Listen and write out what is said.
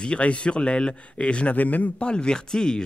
Virais sur l'aile, et je n'avais même pas le vertige.